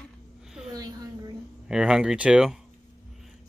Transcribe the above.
I'm really hungry. You're hungry too?